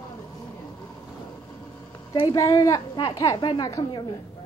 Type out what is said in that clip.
They better not, that cat better not come near me.